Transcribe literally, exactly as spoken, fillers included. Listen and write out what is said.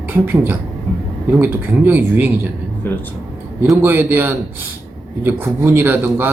캠핑장 음. 이런 게 또 굉장히 유행이잖아요. 그렇죠. 이런 거에 대한 이제 구분이라든가.